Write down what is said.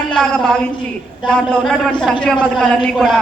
లాగా భావించి దాంట్లో ఉన్నటువంటి సంక్షేమ పథకాలన్నీ కూడా.